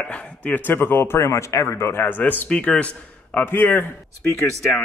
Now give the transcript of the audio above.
Your typical, pretty much every boat has this. Speakers up here, speakers down